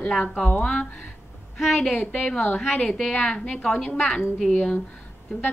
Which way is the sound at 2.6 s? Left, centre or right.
Centre.